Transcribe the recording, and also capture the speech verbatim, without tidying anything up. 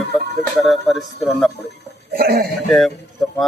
విపత్కర పరిస్థితులు ఉన్నప్పుడు, అంటే తుఫాన్.